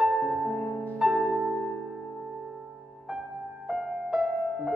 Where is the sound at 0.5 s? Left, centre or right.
Centre.